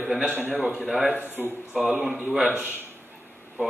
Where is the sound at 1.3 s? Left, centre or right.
Right.